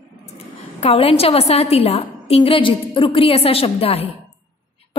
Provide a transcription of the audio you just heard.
कावळ्यांच्या वसाहतीला इंग्रजीत रुकरी असा शब्द आहे. पण.